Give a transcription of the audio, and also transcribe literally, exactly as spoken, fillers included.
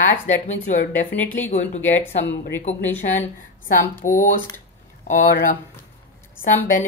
That means you are definitely going to get some recognition, some post, or uh, some benefit.